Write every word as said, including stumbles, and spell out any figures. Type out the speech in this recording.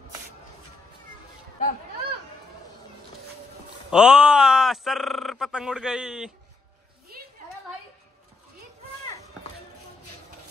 ओ sir पतंग उड़ गई।